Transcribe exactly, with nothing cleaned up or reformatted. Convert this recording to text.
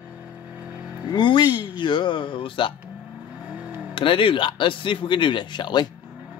Wee! Uh, what's that? Can I do that? Let's see if we can do this, shall we?